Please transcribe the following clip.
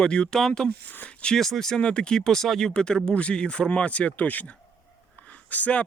Ад'ютантом, числився на такій посаді в Петербурзі, інформація точна. Все.